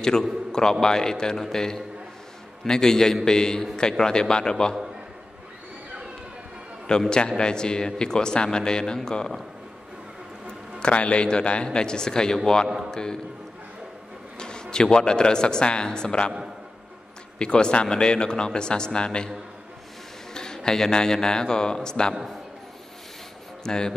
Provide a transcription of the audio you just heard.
ជ្រុះក្របបាយអីទៅនោះទេ។ នេះគឺនិយាយអំពីកិច្ចប្រតិបត្តិរបស់លោកម្ចាស់ដែលជាភិក្ខុសាមណេរហ្នឹងក៏ក្រៃលែងទៅដែរ ដែលជាសិក្ខាយវត្ត គឺជាវត្តដែលត្រូវសិក្សាសម្រាប់ភិក្ខុសាមណេរនៅក្នុងព្រះសាសនានេះ។ ហើយយ៉ាងណាយ៉ាងណាក៏ស្ដាប់នៅ